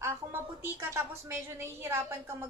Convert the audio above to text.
Kung maputi ka tapos medyo nahihirapan kang